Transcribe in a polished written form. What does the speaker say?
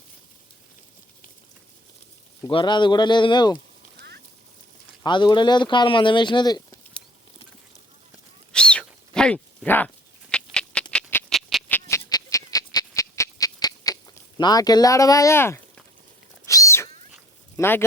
గొర్రె అది కూడా లేదు, మేము అది కూడా లేదు, కాలు మందం వేసినది. హై, రా. నాకెళ్ళాడవాయా నాకు.